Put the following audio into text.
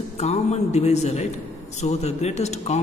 Common divisor, right? So the greatest common